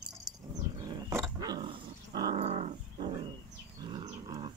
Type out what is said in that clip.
(no speech)